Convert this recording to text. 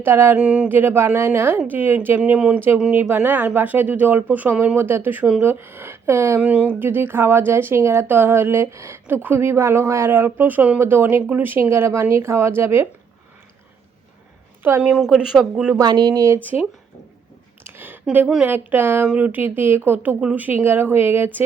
তারা নিজেরা বানায় না, যে যেমনি মন চায় অমনি বানায়। আর বাসায় যদি অল্প সময়ের মধ্যে এত সুন্দর যদি খাওয়া যায় সিঙ্গারা, তাহলে তো খুবই ভালো হয়। আর অল্প সময়ের মধ্যে অনেকগুলো সিঙ্গারা বানিয়ে খাওয়া যাবে। তো আমি এমন করে সবগুলো বানিয়ে নিয়েছি। দেখুন একটা রুটি দিয়ে কতগুলো সিঙ্গারা হয়ে গেছে।